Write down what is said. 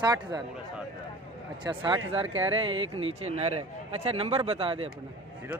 60,000। पूरा 60,000। अच्छा, 60,000 कह रहे हैं, एक नीचे नर है। अच्छा, नंबर बता दे अपना। 0।